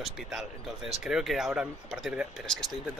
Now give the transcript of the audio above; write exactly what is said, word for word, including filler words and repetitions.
hospital. Entonces creo que ahora, a partir de... Pero es que estoy intentando